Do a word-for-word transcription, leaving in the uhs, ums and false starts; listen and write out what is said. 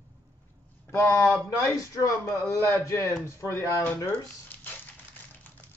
Bob Nystrom Legends for the Islanders.